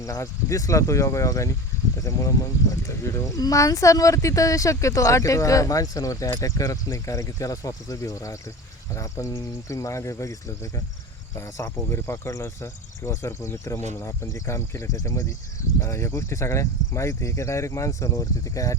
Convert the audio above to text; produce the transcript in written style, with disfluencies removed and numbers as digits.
आज दिसला तो योगायोगाने, त्याच्यामुळं मग म्हटलं व्हिडिओ. माणसांवरती तर शक्यतो अटॅक. माणसांवरती अटॅक करत नाही, कारण की त्याला स्वतःचं भेव राहतं. आता आपण तुम्ही मागे बघितलं होतं का, साप वगैरे पकडलं असं किंवा सर्पमित्र म्हणून आपण जे काम केलं त्याच्यामध्ये या गोष्टी सगळ्या माहिती आहे की डायरेक्ट माणसांवरती ते काय.